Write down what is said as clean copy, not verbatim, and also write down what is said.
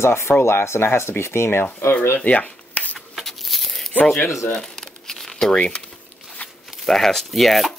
Froslass, and that has to be female. Oh, really? Yeah. What gen is that? 3. That has, yeah.